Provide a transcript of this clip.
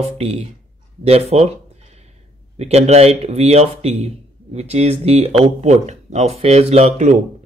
Of t. Therefore, we can write V of t, which is the output of phase lock loop,